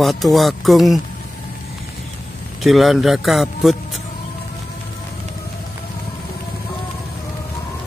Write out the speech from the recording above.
Watuagung dilanda kabut.